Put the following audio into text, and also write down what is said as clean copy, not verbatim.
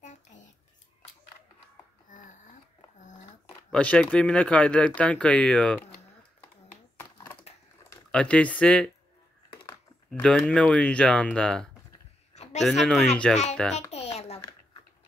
Başak ve Mine kaydıraktan kayıyor. Ateş ise dönme oyuncağında. Dönen oyuncakta. Kayalım.